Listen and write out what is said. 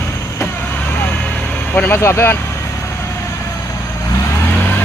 คนมาสอบด้วยกัน